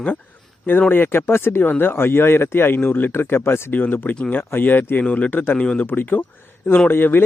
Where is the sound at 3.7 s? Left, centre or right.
Left.